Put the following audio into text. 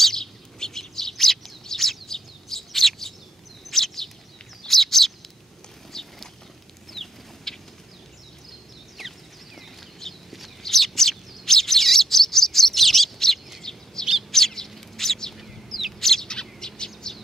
(no speech)